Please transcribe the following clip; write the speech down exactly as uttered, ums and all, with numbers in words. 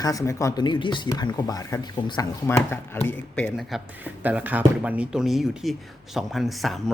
ค่าสมัยก่อนตัวนี้อยู่ที่ สี่พัน กว่าบาทครับที่ผมสั่งเข้ามาจาก AliExpress นะครับ แต่ราคาปัจจุบันนี้ตัวนี้อยู่ที่ สองพันสามร้อย